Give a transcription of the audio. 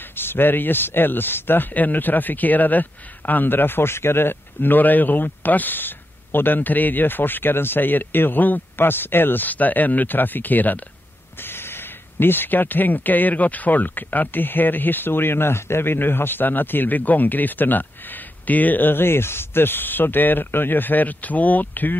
Sveriges äldsta ännu trafikerade, andra forskare norra Europas och den tredje forskaren säger Europas äldsta ännu trafikerade. Ni ska tänka er, gott folk, att de här historierna där vi nu har stannat till vid gånggrifterna, de restes så där ungefär 2000.